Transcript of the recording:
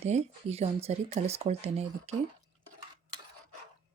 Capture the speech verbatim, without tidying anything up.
ಈಗ ಒಂದು ಸರಿ ಕಲಿಸ್ಕೊಳ್ತೇನೆ ಇದಕ್ಕೆ.